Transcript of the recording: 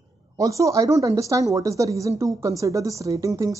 Also, I don't understand what is the reason to consider this rating thing.